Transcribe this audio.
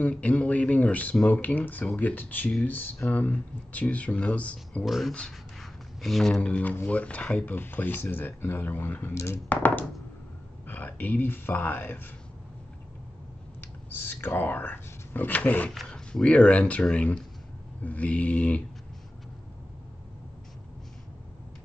Immolating or smoking. So we'll get to choose from those words. And what type of place is it? Another 100. 85. Scar. Okay, we are entering the